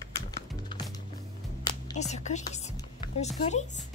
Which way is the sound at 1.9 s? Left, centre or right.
Left.